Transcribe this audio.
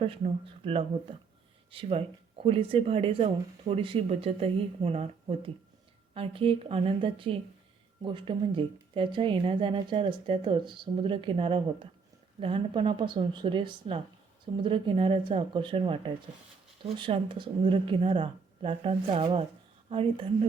प्रश्न सुटला होता. शिवाय खोलीचे भाडे जाऊन थोडीशी बचतही होणार होती. आणखी एक आनंदाची गोष्ट म्हणजे त्याच्या येण्याजाण्याच्या रस्त्यातच समुद्रकिनारा होता. लहानपणापासून सुरेशला समुद्रकिनाऱ्याचं आकर्षण वाटायचं. तो शांत समुद्रकिनारा, लाटांचा आवाज आणि थंड.